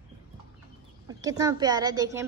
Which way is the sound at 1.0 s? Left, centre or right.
Centre.